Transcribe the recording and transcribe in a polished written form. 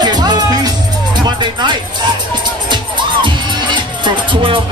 Catch No Peace Monday night from 12.